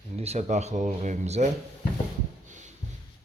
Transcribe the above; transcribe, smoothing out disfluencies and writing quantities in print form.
İndi isə daxil oluruq evimizə.